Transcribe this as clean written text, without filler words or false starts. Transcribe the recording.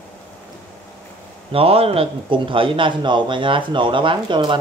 Nó là cùng thời với National, mà National đã bán cho.